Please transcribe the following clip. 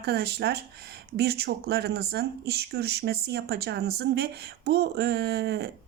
Arkadaşlar, birçoklarınızın iş görüşmesi yapacağınızın ve bu